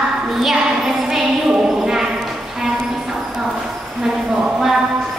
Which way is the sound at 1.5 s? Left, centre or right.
Centre.